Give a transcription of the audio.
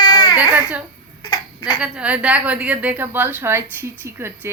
দেখেছো দেখেছো, ওই দেখ ওইদিকে দেখে বল, সবাই ছি ছি করছে।